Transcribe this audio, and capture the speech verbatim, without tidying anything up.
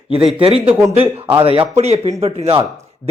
இதை தெரிந்து கொண்டு அதை அப்படியே பின்பற்றினால்.